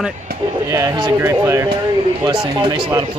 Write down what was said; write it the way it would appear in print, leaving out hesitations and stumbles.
Yeah, he's a great player. Blessing. He makes a lot of plays.